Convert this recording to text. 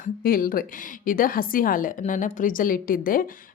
ಇಲ್ರಿ, ಇದು ಹಸಿ ಹಾಲು ನಾನು ಫ್ರಿಜ್ಜಲ್ಲಿ ಇಟ್ಟಿದ್ದೆ.